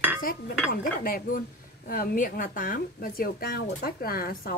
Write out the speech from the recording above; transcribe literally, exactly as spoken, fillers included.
Set vẫn còn rất là đẹp luôn. À, miệng là tám và chiều cao của tách là sáu.